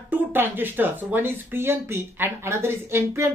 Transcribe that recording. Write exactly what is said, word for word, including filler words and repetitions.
Two transistors, one is P N P and another is N P N.